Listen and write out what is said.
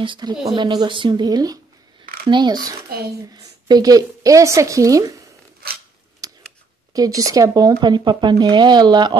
Está ali comendo o negocinho dele. Não é isso? É, gente. Peguei esse aqui, que diz que é bom pra limpar panela.